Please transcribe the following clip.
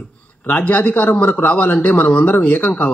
రాజ్యాధికారం మనకు రావాలంటే మనం అందరం ఏకం కావాలి.